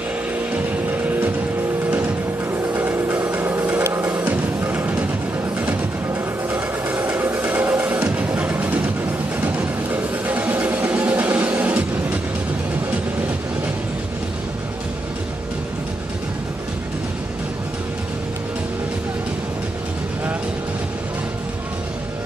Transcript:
(no speech)